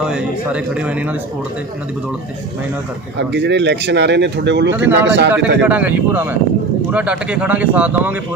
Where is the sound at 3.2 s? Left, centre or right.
Right.